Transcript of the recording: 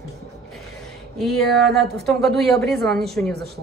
И она, в том году я обрезала, ничего не взошло.